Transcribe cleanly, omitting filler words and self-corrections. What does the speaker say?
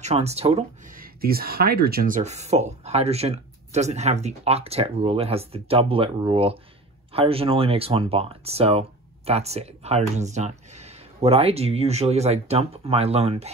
Electrons total. These hydrogens are full. Hydrogen doesn't have the octet rule, it has the doublet rule. Hydrogen only makes one bond, so that's it. Hydrogen's done. What I do usually is I dump my lone